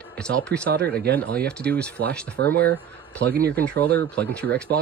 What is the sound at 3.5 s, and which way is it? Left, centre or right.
Speech, centre.